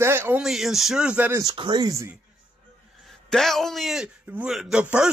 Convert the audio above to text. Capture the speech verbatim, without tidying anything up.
That only ensures that it's crazy. That only, the first.